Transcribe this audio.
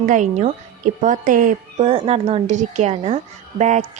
കഴിഞ്ഞു. ഇപ്പോൾ തേപ്പ് നടന്നുകൊണ്ടിരിക്കുകയാണ്. ബാക്ക്.